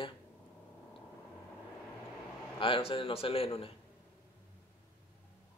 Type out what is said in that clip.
Đấy, nó sẽ lên luôn này.